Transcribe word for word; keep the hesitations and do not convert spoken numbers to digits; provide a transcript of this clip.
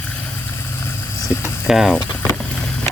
สิบเก้า